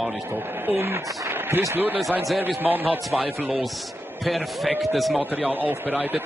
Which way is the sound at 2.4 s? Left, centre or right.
Right.